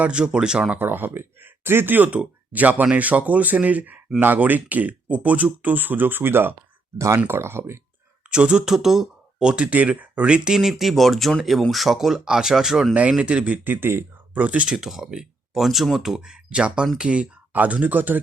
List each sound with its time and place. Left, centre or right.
0.0 s speech: right
0.8 s speech: right
2.0 s speech: right
4.2 s speech: right
8.3 s speech: centre
8.6 s speech: centre
9.4 s speech: centre
10.5 s speech: centre
12.9 s speech: right
13.7 s speech: right
14.3 s speech: right
14.7 s speech: centre; by 18.2 s right